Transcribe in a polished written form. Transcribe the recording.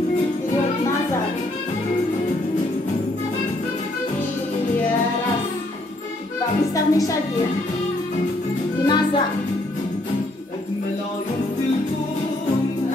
Вперед, назад. И раз, два. Приставные шаги. И назад. أجمل عيون في الكون.